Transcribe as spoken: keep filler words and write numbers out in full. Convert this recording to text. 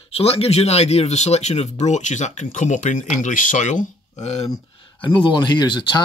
So that gives you an idea of the selection of brooches that can come up in English soil. Um, another one here is a